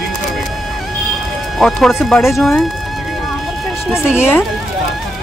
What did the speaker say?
और थोड़े से बड़े जो हैं, जैसे ये है।